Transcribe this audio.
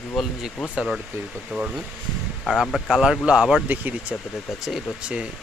বলেন, যে কোনো সালোয়ার তৈরি করতে পারবেন। আর আমরা কালারগুলো আবার দেখিয়ে দিচ্ছি আপনাদের কাছে। এটা হচ্ছে